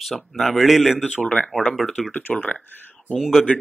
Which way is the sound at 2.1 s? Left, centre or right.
Left.